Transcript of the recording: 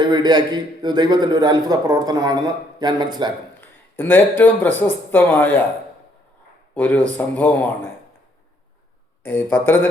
ദൈവം ഇടയാക്കി. ഇത് ദൈവത്തിന്റെ ഒരു അത്ഭുത പ്രവർത്തനമാണെന്ന് ഞാൻ മനസ്സിലാക്കുന്നു. ഇന്ന് ഏറ്റവും പ്രശസ്തമായ ഒരു സംഭവമാണ് പത്തനംതിട്ട.